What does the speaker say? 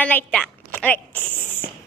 I like that. Alright.